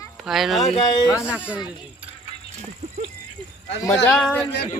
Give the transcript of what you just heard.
Finally. મજા.